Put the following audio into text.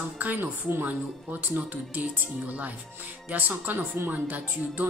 Some kind of woman you ought not to date in your life. There are some kind of woman that you don't.